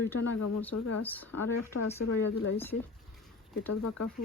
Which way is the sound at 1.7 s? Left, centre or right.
Left.